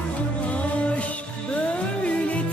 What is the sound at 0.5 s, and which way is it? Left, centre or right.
Music, left.